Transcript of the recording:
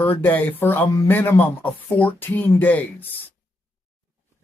Per day for a minimum of 14 days.